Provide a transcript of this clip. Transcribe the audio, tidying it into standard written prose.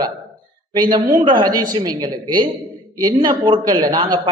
இப்போ இந்த மூன்று ஹதீஸும் எங்களுக்கு என்ன பொருட்கள்ல நாங்கள்